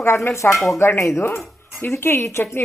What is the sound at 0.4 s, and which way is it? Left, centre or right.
A woman's voice, left.